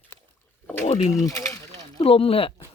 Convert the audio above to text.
โอ้ ดินลมแหละ